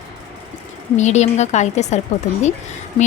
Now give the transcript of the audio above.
మీడియంగా కాగితే సరిపోతుంది.